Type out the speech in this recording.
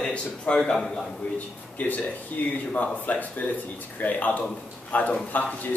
It's a programming language, gives it a huge amount of flexibility to create add-on packages.